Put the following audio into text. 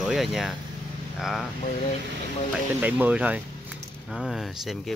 Rưỡi rồi nha. Đó. 10 đi, 70. Phải tính 70 thôi. Đó, xem cái.